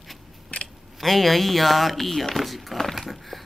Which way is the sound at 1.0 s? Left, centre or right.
Centre.